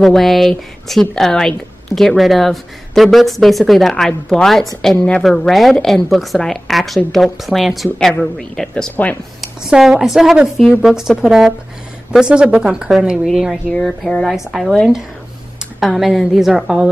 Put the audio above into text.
Away, like get rid of. They're books basically that I bought and never read, and books that I actually don't plan to ever read at this point. So I still have a few books to put up. This is a book I'm currently reading right here, Paradise Island. And then these are all